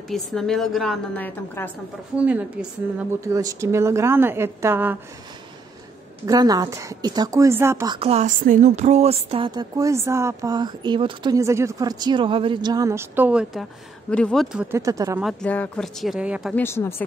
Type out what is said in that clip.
Написано Мелограна на этом красном парфюме, написано на бутылочке. Мелограна — это гранат. И такой запах классный, ну просто такой запах. И вот кто не зайдет в квартиру, говорит: Жанна, что это? Говорю, вот этот аромат для квартиры. Я помешана.